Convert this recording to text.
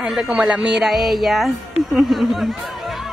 Gente como la mira ella.